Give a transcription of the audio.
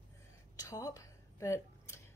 top, but